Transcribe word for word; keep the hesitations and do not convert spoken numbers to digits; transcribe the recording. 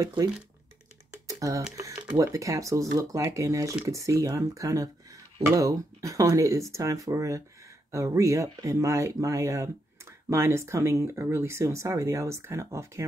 Quickly, uh, what the capsules look like, and as you can see, I'm kind of low on it. It's time for a, a re-up, and my my uh, mine is coming really soon. Sorry, I was kind of off camera.